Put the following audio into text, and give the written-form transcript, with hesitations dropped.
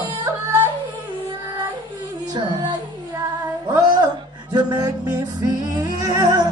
Sure. Oh, you make me feel.